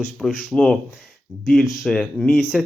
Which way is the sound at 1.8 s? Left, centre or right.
Centre.